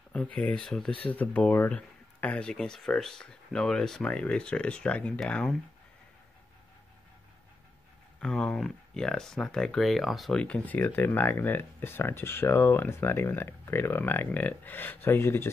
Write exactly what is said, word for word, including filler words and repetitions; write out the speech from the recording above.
Okay, so this is the board. As you can first notice, my eraser is dragging down. Um, yeah, it's not that great. Also, you can see that the magnet is starting to show, and it's not even that great of a magnet. So I usually just